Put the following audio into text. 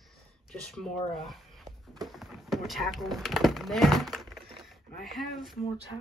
Just more tackle in there. And I have more tackle.